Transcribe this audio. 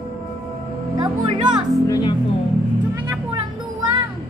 Gak bolos. Udah nyapu. Cuma nyapu ulang doang.